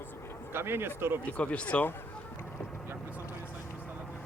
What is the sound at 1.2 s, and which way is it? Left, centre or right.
Speech, centre.